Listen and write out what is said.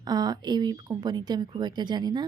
এই কোম্পানিটা আমি খুব একটা জানি না।